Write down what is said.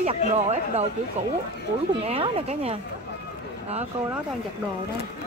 Giặt đồ, ép đồ kiểu cũ, ủi quần áo nè cả nhà. Đó, cô đó đang giặt đồ đây.